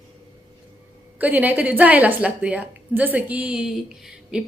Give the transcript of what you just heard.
कधी नाही कधी जायलाच लागतं या. जसं की मी.